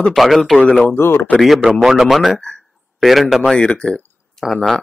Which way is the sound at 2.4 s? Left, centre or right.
Centre.